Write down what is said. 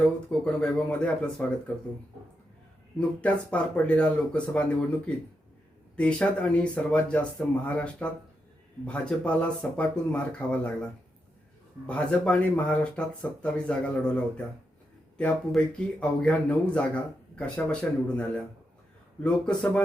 राऊत कोकण वैभवमध्ये आपलं स्वागत करतो. नुकत्याच पार पडलेल्या लोकसभा निवडणुकीत देशात आणि सर्वात जास्त महाराष्ट्रात भाजपाला सपाटून मार खावा लागला. भाजपाने महाराष्ट्रात 27 जागा लढवल्या होत्या, त्यापैकी अवघ्या 9 जागा कशाबशा निवडून आल्या. लोकसभा.